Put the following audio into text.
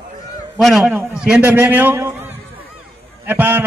Bueno, el siguiente premio es para